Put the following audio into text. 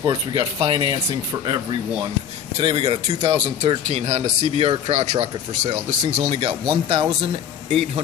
Sports, we got financing for everyone. Today we got a 2013 Honda CBR Crotch Rocket for sale. This thing's only got 1,800.